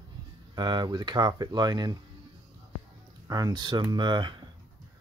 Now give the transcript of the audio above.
with a carpet lining and some